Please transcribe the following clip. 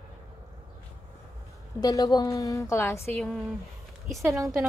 Dalawang klase yung isa lang to.